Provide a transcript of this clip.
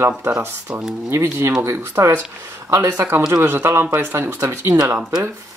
Lamp teraz to nie widzi, nie mogę jej ustawiać, ale jest taka możliwość, że ta lampa jest w stanie ustawić inne lampy.